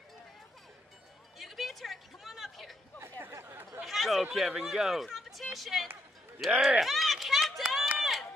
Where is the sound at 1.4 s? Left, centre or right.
Centre.